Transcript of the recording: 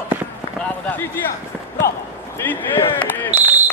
Bravo, dai. Sì, Tia. Bravo. Sì, Tia, sì.